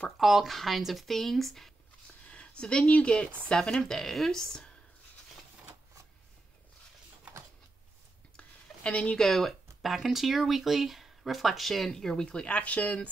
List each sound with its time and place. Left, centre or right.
0.2 s speech: centre
2.2 s a sound: left
2.9 s speech: left
3.7 s speech: centre
8.4 s a sound: left
9.2 s speech: centre
9.8 s speech: centre
12.3 s speech: left